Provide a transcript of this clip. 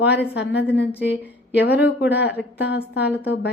వారి సన్నది నుంచి ఎవరూ కూడా రిక్తహస్తాలతో.